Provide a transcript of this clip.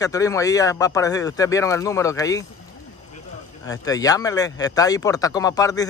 De turismo, ahí ya va a aparecer. Ustedes vieron el número que allí. Llámele, está ahí por Takoma Park, dice.